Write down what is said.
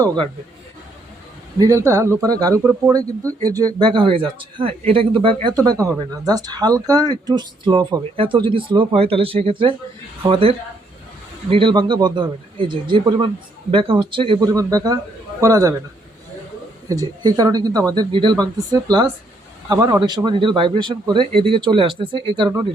কাটবে। নিডেলটা লোপারের গায়ের উপরে পড়ে কিন্তু এর যে ব্যাকা হয়ে যাচ্ছে, হ্যাঁ, এটা কিন্তু এত ব্যাকা হবে না, জাস্ট হালকা একটু স্লোপ হবে। এত যদি স্লোপ হয় তাহলে সেক্ষেত্রে আমাদের নিডেল ভাঙ্গা বন্ধ হবে না। এই যে যে পরিমাণ ব্যাকা হচ্ছে এই পরিমাণ ব্যাকা করা যাবে না। এই যে এই কারণে কিন্তু আমাদের নিডেল ভাঙতেছে, প্লাস আবার অনেক সময় নিডেল ভাইব্রেশন করে এদিকে চলে আসতেছে, এই কারণেও।